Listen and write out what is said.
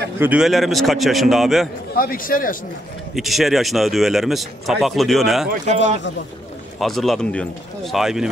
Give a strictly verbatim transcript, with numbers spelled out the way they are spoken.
Şu düvelerimiz kaç yaşında abi? Abi ikişer yaşında. İkişer yaşında düvelerimiz. Kapaklı diyorsun ha? Kapaklı kapak. Hazırladım diyorsun. Sahibini.